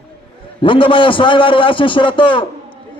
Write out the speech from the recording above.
లింగమయ్య స్వామివారి ఆశీస్సులతో.